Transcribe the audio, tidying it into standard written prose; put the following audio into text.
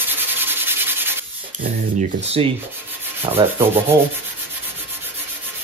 And you can see how that filled the hole.